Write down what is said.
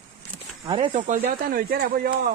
अरे सकयल देंवता न्हंयचेर पळय यो.